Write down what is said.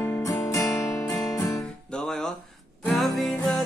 Dó maior. Pra vida.